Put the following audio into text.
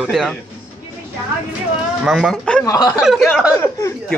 Mang mang.